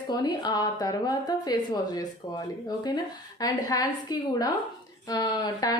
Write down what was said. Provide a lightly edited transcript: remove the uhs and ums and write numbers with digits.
చేసుకొని ఆ తర్వాత ఫేస్ వాష్ చేసుకోవాలి, ఓకేనా? అండ్ హ్యాండ్స్కి కూడా.